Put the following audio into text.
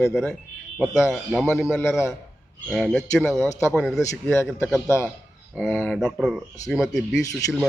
ಇದ್ದಾರೆ. ಮತ್ತು ನಮ್ಮ ನಿಮ್ಮೆಲ್ಲರ ನೆಚ್ಚಿನ ವ್ಯವಸ್ಥಾಪಕ ನಿರ್ದೇಶಕಿಯಾಗಿರ್ತಕ್ಕಂಥ ಡಾಕ್ಟರ್ ಶ್ರೀಮತಿ ಬಿ ಸುಶೀಲ್.